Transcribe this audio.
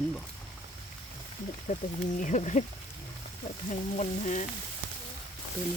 ก็ตัวนี้ก็ทางมนต์ฮะ ตัวนี้